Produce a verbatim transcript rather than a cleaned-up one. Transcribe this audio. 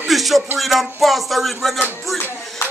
Bishop Reed and Pastor Reed, when they bring.